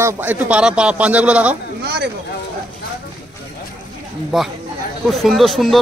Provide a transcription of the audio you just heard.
একটু পাড়া পাঞ্জাগুলো দেখাও। বাহ, খুব সুন্দর সুন্দর।